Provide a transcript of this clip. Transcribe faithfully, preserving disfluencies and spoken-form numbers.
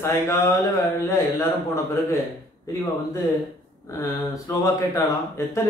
சாயங்கால வேளையில எல்லாரும் போன பிறகு பெரியவா வந்து ஸ்லோவாக கேட்டாலாம், எத்தனை